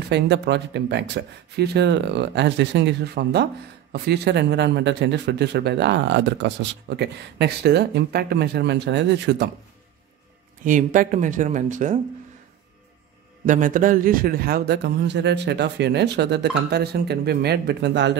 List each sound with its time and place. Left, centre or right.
0.1 s speech: right
10.6 s speech: right
13.5 s speech: right